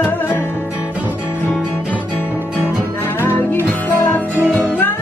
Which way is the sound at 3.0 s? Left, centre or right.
Left.